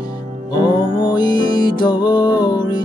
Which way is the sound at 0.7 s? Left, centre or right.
Centre.